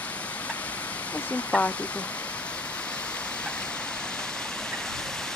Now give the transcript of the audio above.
È simpatico.